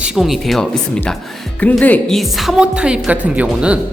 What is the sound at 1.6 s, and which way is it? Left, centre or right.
Speech, left.